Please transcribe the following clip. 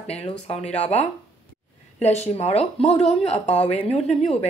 တင်လုပ်ဆောင်နေတာပါ။ လက်ရှိမှာတော့ မောင်တောမြို့အပါအဝင် မြို့နှစ်မြို့ပဲ။